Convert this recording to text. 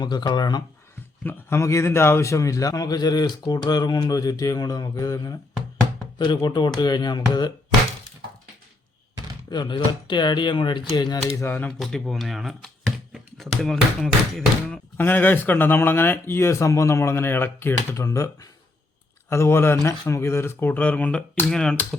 നമുക്ക് കളയണം. നമുക്കിതിന്റെ ആവശ്യമില്ല. നമുക്ക് ചെറിയൊരു സ്ക്രൂ ഡ്രൈവറും കൊണ്ട് ചുറ്റിയും കൊണ്ട് നമുക്കിതിങ്ങനെ ഒരു കൊട്ട് കൊട്ട് കഴിഞ്ഞാൽ നമുക്കിത് ഇതുണ്ട്. ഇത് ഒറ്റ അടി അങ്ങോട്ട് അടിച്ചു കഴിഞ്ഞാൽ ഈ സാധനം പൊട്ടിപ്പോകുന്നതാണ്. സത്യം പറഞ്ഞാൽ നമുക്ക് ഇത് അങ്ങനെ ഗൈസ് കണ്ടോ, നമ്മളങ്ങനെ ഈ ഒരു സംഭവം നമ്മളങ്ങനെ ഇളക്കി എടുത്തിട്ടുണ്ട്. അതുപോലെ തന്നെ നമുക്കിതൊരു സ്ക്രൂ ഡ്രൈവർ കൊണ്ട് ഇങ്ങനെ.